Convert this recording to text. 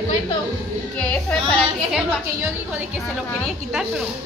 Cuento que eso es para que eso es lo que yo digo de que se lo quería quitar, pero...